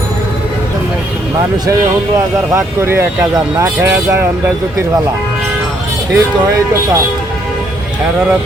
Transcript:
মানুষে 15,000 ভাগ করি 1,000 না খেয়া যায় অন্দাজ জ্যোতির ফালা। ঠিক হয় এই কথা। এর।